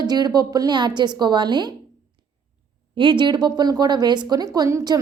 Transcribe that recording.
జీడిపప్పుల్ని add చేసుకోవాలి. ఈ జీడిపప్పులను కూడా వేసుకొని కొంచెం